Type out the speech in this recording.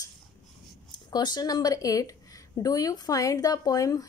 Question number 8, do you find the poem